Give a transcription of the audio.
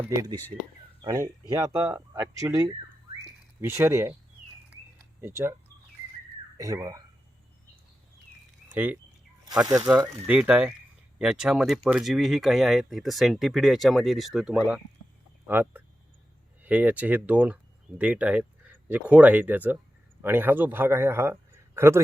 देठ दिसेल. आणि हे आता ॲक्च्युली विषारी आहे. याच्या हे बघा, हा त्याचा देठ आहे. याच्यामध्ये परजीवीही काही आहेत. इथं सेंटीपीड याच्यामध्ये दिसतोय तुम्हाला आत. हे याचे हे दोन देठ आहेत, म्हणजे खोड आहे त्याचं. आणि हा जो भाग आहे हा खरं तर.